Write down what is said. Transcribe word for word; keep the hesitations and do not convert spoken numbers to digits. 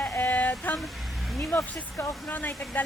E, tam mimo wszystko ochrona i tak dalej.